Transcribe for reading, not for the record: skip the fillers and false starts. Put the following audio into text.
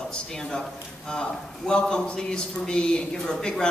Stand up. Welcome, please, for me, and give her a big round.